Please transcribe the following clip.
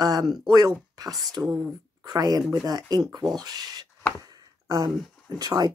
oil pastel crayon with an ink wash, and tried